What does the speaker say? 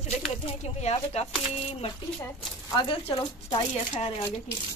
देख लेते हैं क्योंकि यहाँ पे काफ़ी मट्टी है। आगे चलो चटाई है, खैर है आगे की।